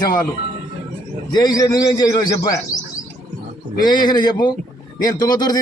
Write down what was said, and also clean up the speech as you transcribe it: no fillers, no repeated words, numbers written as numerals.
వాళ్ళు జగదీష్ రెడ్డి నువ్వేం చేసినావు చెప్పా, నువ్వేం చేసినా చెప్పు. నేను తుంగతుర్తి.